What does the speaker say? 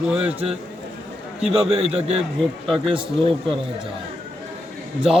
হয়েছে কিভাবে এটাকে ভোটটাকে স্লো করা যায়। যা।